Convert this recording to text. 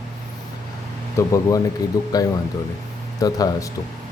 તો ભગવાને કીધું કાંઈ વાંધો નહીં, તથાસ્તુ.